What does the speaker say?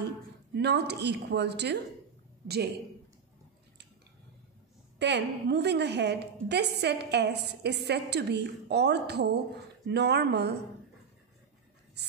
Not equal to J. Then moving ahead, this set S is said to be orthonormal.